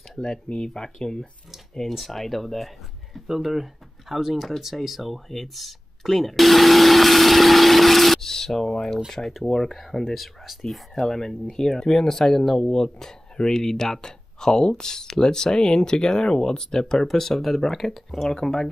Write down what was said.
Let me vacuum inside of the filter housing, let's say, so it's cleaner. So I will try to work on this rusty element in here. To be honest, I don't know what really that holds, let's say, in together. What's the purpose of that bracket? Welcome back.